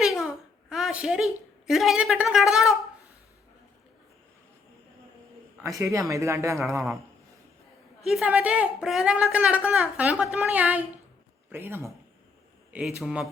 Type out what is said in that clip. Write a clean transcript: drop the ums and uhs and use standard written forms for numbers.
ആ ശരി, ഇത് കഴിഞ്ഞിട്ട് പെട്ടെന്ന് കടന്നോളാം. ആ ശരി അമ്മ, ഇത് കണ്ട് ഞാൻ കടന്നോളാം. ഈ സമയത്ത് പ്രേതങ്ങളൊക്കെ നടക്കുന്ന സമയം 10 മണിയായി. പ്രേതമോ? ഏയ് ചുമ്മാ.